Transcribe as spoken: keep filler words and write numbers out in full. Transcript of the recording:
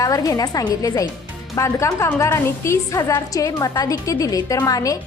घेण्यास सांगितले जाईल. बांधकाम कामगारांनी तीस हजारचे मताधिक्य दिले तर माने.